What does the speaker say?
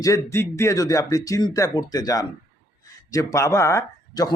নিজের দিক দিয়ে যদি আপনি চিন্তা করতে যান যে বাবা যখন